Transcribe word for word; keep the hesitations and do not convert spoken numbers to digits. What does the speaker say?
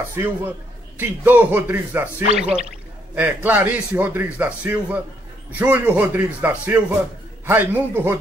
Silva, Quindô Rodrigues da Silva, é, Clarice Rodrigues da Silva, Júlio Rodrigues da Silva, Raimundo Rodrigues.